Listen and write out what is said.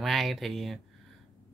Mai thì.